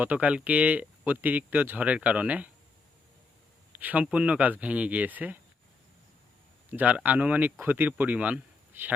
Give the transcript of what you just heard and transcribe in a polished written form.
গতকালকে অতিরিক্ত ঝড়ের কারণে সম্পূর্ণ গাছ ভেঙে গিয়েছে, যার আনুমানিক ক্ষতির পরিমাণ।